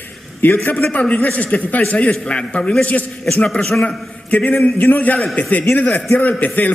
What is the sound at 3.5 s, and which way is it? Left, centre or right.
Speech, centre.